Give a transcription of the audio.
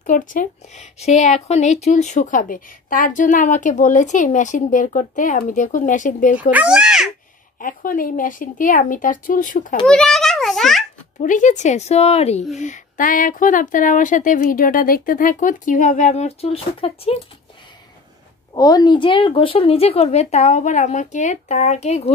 করছে। সে এখন এই চুল শুকাবে, তার জন্য আমাকে বলেছে এই মেশিন বের করতে। আমি দেখুন মেশিন বের করে দিয়েছি। এখন এই মেশিন দিয়ে আমি তার চুল শুকাবো। পড়ে গেছে, সরি। তাই এখন আপনারা আমার সাথে ভিডিওটা দেখতে থাকুন কিভাবে আমার চুল শুকাচ্ছি। ও নিজের গোসল নিজে করবে, তাও আবার আমাকে তাকে।